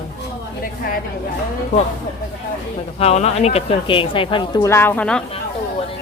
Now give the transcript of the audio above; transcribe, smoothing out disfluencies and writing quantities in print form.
ບໍ່ໄດ້ຂາຍແຕ່ແບບວ່າ ພວกใบกะเพราเนาะ อันนี้ก็เครื่องแกงใส่ผักอีตู่ลาวเขาเนาะ ตู้